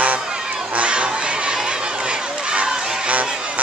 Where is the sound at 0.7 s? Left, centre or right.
Right.